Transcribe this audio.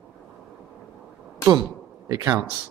Boom, it counts.